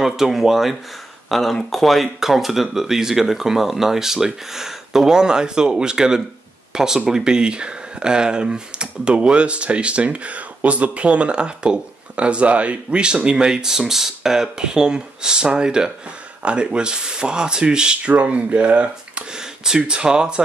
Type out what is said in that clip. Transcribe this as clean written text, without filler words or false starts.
I've done wine, and I'm quite confident that these are going to come out nicely. The one I thought was going to possibly be the worst tasting was the plum and apple, as I recently made some plum cider and it was far too strong, too tart.